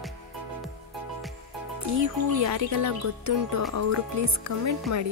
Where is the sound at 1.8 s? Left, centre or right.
Right.